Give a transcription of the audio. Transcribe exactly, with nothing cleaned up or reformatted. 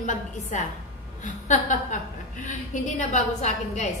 Mag-isa. Hindi na bago sa akin, guys.